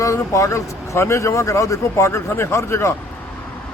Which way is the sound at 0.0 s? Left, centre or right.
Left.